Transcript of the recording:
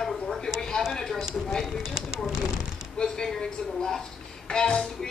Of work, and we haven't addressed the right. We've just been working with fingerings in the left, and we